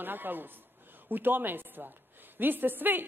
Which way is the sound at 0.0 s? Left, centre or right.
Right.